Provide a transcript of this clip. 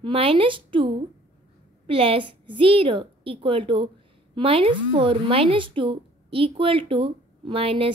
Minus 2 plus 0 equal to minus 4 minus 2 equal to minus.